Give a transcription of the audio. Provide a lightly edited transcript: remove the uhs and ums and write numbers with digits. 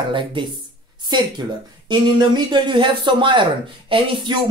Like this, circular. And in the middle you have some iron. And if you